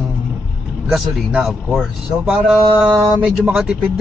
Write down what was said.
gasolina, of course. So para medyo makatipid.